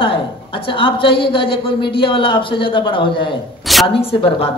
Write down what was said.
है। अच्छा, आप चाहिएगा जो कोई मीडिया वाला आपसे ज्यादा बड़ा हो जाए, पानी से बर्बाद।